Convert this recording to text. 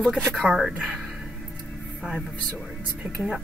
Look at the card. Five of Swords, picking up.